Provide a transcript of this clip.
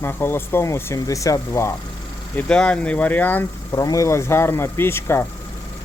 На холостому 72. Ідеальний варіант, промилась гарна пічка.